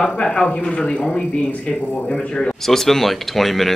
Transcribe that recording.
Talk about how humans are the only beings capable of immaterial. So it's been like 20 minutes.